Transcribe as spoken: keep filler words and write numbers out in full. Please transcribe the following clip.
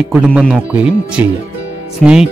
കുടുംബം നോക്കുകയും ചെയ്യാം. സ്നേഹി.